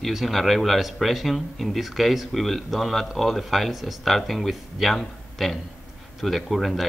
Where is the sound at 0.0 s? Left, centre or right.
Centre.